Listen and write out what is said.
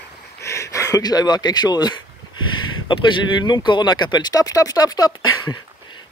Faut que j'aille voir quelque chose. Après, j'ai lu le nom Corona Capelle. Stop, stop, stop, stop.